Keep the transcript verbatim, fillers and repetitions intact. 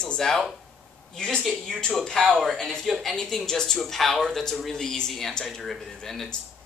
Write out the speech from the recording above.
Out, you just get u to a power, and if you have anything just to a power, that's a really easy antiderivative, and it's